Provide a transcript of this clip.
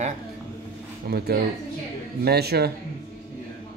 And we'll go measure.